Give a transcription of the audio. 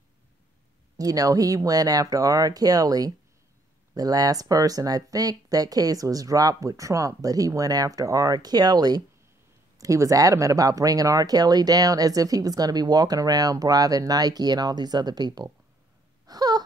You know, he went after R. Kelly, the last person. I think that case was dropped with Trump, but he went after R. Kelly. He was adamant about bringing R. Kelly down as if he was going to be walking around bribing Nike and all these other people. Huh.